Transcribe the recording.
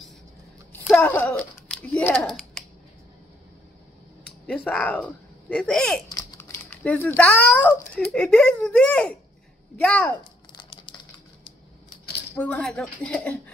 So, yeah. This all. This it. This is all. And this is it. Y'all. We're gonna have to.